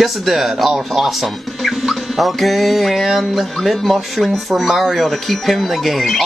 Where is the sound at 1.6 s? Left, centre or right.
Centre.